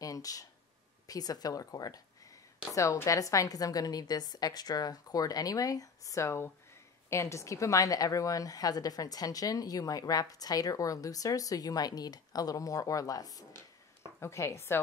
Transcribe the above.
inch piece of filler cord. So that is fine because I'm going to need this extra cord anyway. So, and just keep in mind that everyone has a different tension. You might wrap tighter or looser, so you might need a little more or less. Okay, so